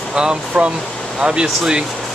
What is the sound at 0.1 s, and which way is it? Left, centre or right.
Speech, centre.